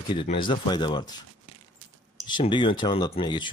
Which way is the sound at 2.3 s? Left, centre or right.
Centre.